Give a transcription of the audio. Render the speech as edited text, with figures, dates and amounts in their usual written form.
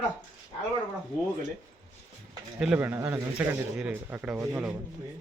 ಹೋಗಲೆ. ಇಲ್ಲ ಬೇಡ ಅಣ್ಣ, ಒಂದು ಸೆಕೆಂಡ್ ಇರು ಇರು ಇರು, ಆ ಕಡೆ ಹೋದ್ಮೇಲೆ ಹೋಗೋಣ.